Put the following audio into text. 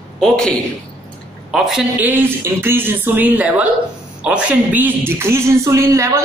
Okay, option A is increase insulin level, option B is decrease insulin level.